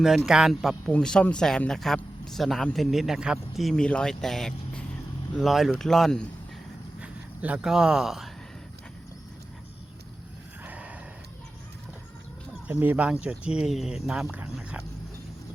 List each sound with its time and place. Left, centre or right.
0.0 s speech: centre
0.9 s speech: centre
7.0 s speech: centre
10.6 s a sound: centre
12.6 s speech: right